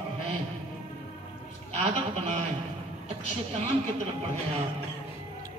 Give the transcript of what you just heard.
हैं, आदत बनाएं, अच्छे काम की तरफ बढ़ें आप।